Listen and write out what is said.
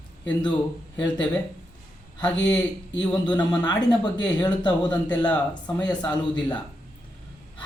ಎಂದು ಹೇಳ್ತೇವೆ. ಹಾಗೆಯೇ ಈ ಒಂದು ನಮ್ಮ ನಾಡಿನ ಬಗ್ಗೆ ಹೇಳುತ್ತಾ ಹೋದಂತೆಲ್ಲ ಸಮಯ ಸಾಲುವುದಿಲ್ಲ.